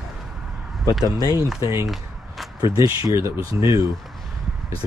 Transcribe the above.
But the main thing for this year that was new is the